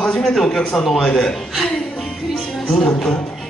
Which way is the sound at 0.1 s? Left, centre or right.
Centre.